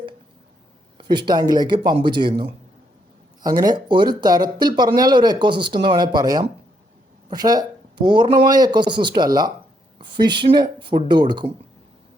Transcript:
Fish ടാങ്കിലേക്ക് pump ചെയ്യുന്നു. അങ്ങനെ ഒരു തരത്തിൽ പറഞ്ഞാൽ ഒരു എക്കോസിസ്റ്റം എന്ന് വേണമെങ്കിൽ പറയാം. പക്ഷേ പൂർണ്ണമായ എക്കോസിസ്റ്റം അല്ല. ഫിഷിന് ഫുഡ് കൊടുക്കും.